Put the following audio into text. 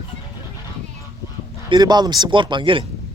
Biri bağlamışsın, korkmayın gelin.